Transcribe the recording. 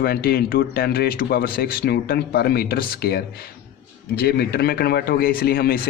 20 into 10 raise to power 6 newton per meter square। ये metre में convert हो गया, इसलिए हम इसे।